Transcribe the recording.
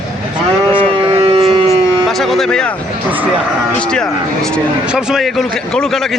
বাসা কোথায় ভাইয়া? কুষ্টিয়া। কুষ্টিয়া। সবসময় এই গরু কাটা।